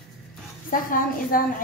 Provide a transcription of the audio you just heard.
سخن إذا.